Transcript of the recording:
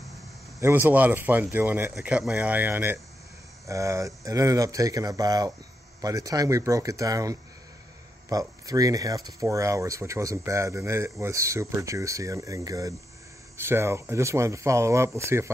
It was a lot of fun doing it. I kept my eye on it. It ended up taking about, by the time we broke it down, about 3.5 to 4 hours, which wasn't bad, and it was super juicy and good. So I just wanted to follow up. We'll see if